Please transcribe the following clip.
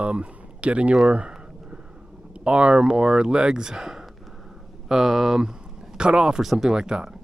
Getting your arm or legs cut off or something like that.